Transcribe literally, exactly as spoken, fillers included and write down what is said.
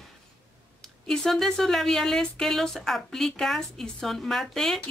Y son de esos labiales que los aplicas y son mate.